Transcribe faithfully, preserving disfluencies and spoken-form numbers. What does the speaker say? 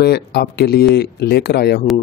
मैं आपके लिए लेकर आया हूँ।